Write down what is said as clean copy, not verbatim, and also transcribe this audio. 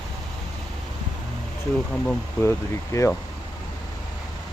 쭉 한번 보여드릴게요.